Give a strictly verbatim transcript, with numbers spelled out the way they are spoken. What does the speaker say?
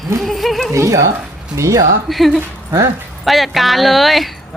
หนีเหรอ หนีเหรอ ฮะ ไปจัดการเลย